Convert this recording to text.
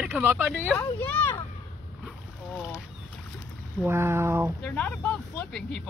Come up under you? Oh, yeah. Oh. Wow. They're not above flipping people.